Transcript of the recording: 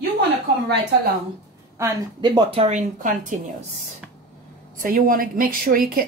You want to come right along and the buttering continues. So you want to make sure you